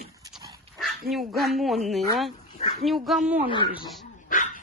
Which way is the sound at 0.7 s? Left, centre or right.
Centre.